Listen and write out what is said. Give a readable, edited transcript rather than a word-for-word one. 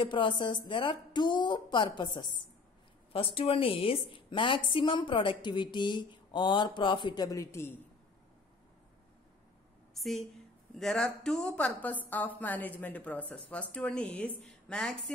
Process, there are two purposes. First one is maximum productivity or profitability. See, there are two purposes of management process. First one is maximum.